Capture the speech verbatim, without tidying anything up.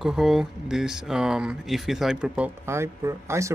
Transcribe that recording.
Alcohol, this um, if it's hyper, hyper,